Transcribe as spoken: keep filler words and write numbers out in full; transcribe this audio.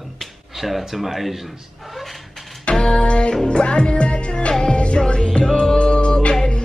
Shout out to my Asians. Ride me like the last rodeo, baby.